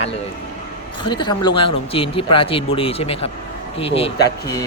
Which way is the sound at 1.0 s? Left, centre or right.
Centre.